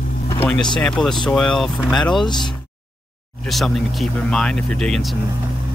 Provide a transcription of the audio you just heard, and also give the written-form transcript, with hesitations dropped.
Going to sample the soil for metals. Just something to keep in mind if you're digging some